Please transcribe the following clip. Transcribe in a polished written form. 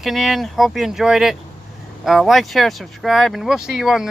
In. Hope you enjoyed it. Like, share, subscribe, and we'll see you on the